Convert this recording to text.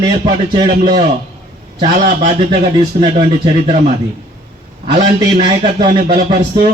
ఏర్పాటు చేయడంలో చాలా బాధ్యతగా తీసుకున్నటువంటి చరిత్ర మాది. అలాంటి నాయకత్వాన్ని బలపరుస్తూ.